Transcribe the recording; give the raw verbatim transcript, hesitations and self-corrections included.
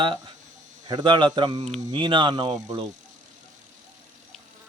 ಹೆಡ್ದಾಳ್ ಹತ್ರ ಮೀನಾ ಅನ್ನೋ ಒಬ್ಬಳು.